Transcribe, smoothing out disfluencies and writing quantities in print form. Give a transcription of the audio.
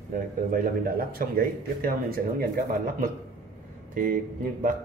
Rồi, vậy là mình đã lắp xong giấy. Tiếp theo mình sẽ hướng dẫn các bạn lắp mực. Thì như bác.